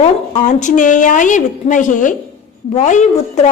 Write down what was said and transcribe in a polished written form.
Om ஆஞ்சநேயாய வித்மஹே Vayuputra.